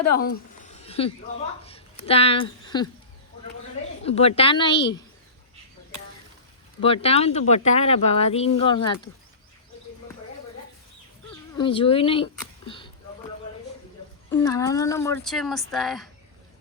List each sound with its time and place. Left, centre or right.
0.2 s a sound: left
1.6 s speech: centre
4.0 s speech: centre
6.8 s speech: centre
11.5 s speech: centre
14.3 s speech: centre